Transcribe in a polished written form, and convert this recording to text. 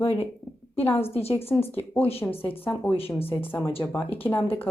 Böyle biraz diyeceksiniz ki o işimi seçsem, o işimi seçsem acaba? İkilemde